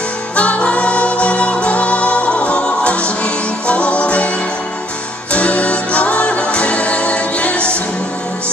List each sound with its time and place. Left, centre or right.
0.4 s music: left
5.3 s music: left